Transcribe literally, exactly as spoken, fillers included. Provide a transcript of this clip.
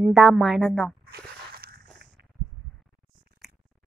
എന്താ മണമെന്നോ.